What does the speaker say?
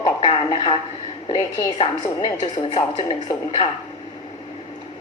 ประกอบการนะคะ เลขที่ 301.02.10 ค่ะ